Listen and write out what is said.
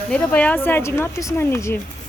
Merhaba Yaser'cim, ne yapıyorsun anneciğim?